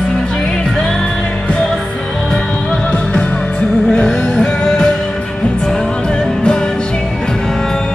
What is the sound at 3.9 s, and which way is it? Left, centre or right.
Music, centre.